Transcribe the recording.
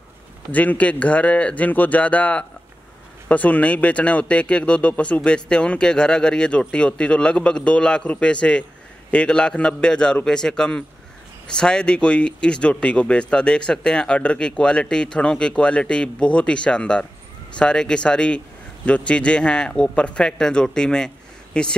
जिनके घर, जिनको ज़्यादा पशु नहीं बेचने होते, एक एक दो दो पशु बेचते हैं, उनके घर अगर ये झोटी होती तो लगभग 2 लाख रुपए से 1,90,000 रुपये से कम शायद ही कोई इस झोटी को बेचता। देख सकते हैं अडर की क्वालिटी, थड़ों की क्वालिटी बहुत ही शानदार, सारे की सारी जो चीज़ें हैं वो परफेक्ट हैं झोटी में। इससे।